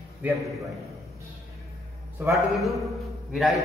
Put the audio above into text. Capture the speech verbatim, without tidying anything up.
We have to divide. So what do we do? We write.